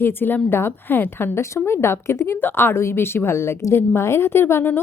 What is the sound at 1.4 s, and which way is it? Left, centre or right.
A woman's voice, left.